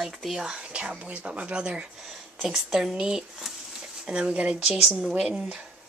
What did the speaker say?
Like the Cowboys, but my brother thinks they're neat. And then we got a Jason Witten.